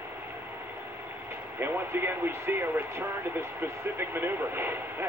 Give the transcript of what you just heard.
And once again, we see a return to this specific maneuver.